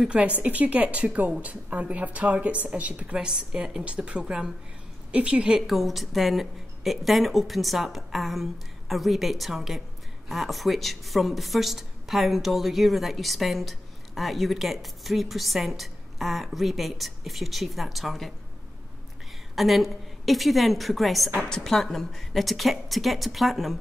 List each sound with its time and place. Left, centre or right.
0.0 s a woman's voice: centre
5.7 s a woman's voice: centre
19.5 s a woman's voice: centre
21.4 s a woman's voice: centre